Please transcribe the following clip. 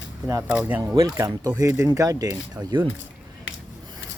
Tinatawag niyang Welcome to Hidden Garden. O yun.